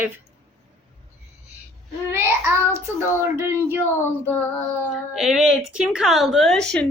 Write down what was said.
Ve 6 dördüncü oldu. Evet, kim kaldı? Şimdi.